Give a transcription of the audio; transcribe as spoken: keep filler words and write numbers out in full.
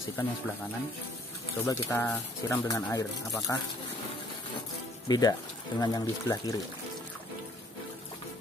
Bersihkan yang sebelah kanan. Coba kita siram dengan air, apakah beda dengan yang di sebelah kiri?